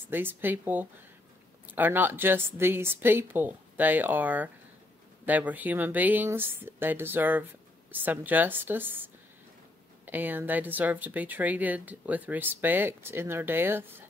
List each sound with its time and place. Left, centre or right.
0.1 s speech: centre